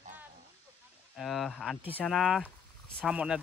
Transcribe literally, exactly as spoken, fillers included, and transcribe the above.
Antisana samona.